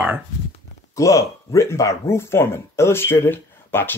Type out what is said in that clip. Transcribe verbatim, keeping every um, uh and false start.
Glow, written by Ruth Forman, illustrated by